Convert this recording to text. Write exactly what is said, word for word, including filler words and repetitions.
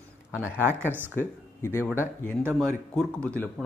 ஆனால் ஹேக்கர்ஸ்க்கு இதை விட எந்த மாதிரி குறுக்கு புத்தியில் போனால்.